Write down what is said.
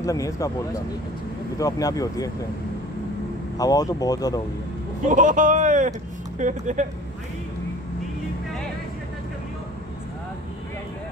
मतलब नहीं है इसका पोल का, ये तो अपने आप ही होती है इससे। हवा तो बहुत ज़्यादा हो गई है।